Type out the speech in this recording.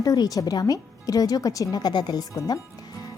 To reach Abhirami. ఈరోజు ఒక చిన్న కథ తెలుసుకుందాం.